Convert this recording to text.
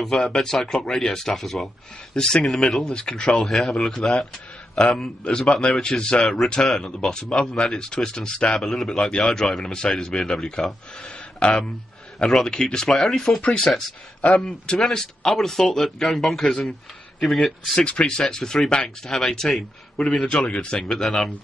Of bedside clock radio stuff as well. This thing in the middle, this control here, have a look at that. There's a button there which is return at the bottom. Other than that, it's twist and stab, a little bit like the iDrive in a Mercedes BMW car. And rather cute display. Only 4 presets. To be honest, I would have thought that going bonkers and giving it 6 presets with 3 banks to have 18 would have been a jolly good thing, but then I'm